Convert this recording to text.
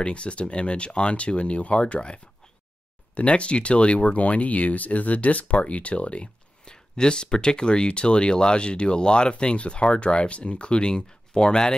System image onto a new hard drive. The next utility we're going to use is the DiskPart utility. This particular utility allows you to do a lot of things with hard drives, including formatting.